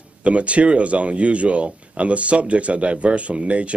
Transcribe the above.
The materials are unusual and the subjects are diverse from nature.